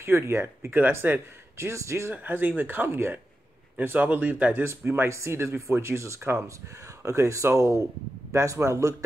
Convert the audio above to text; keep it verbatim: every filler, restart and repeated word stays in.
Appeared yet, because I said Jesus, Jesus hasn't even come yet. And so I believe that this we might see this before Jesus comes. Okay, so that's when I looked.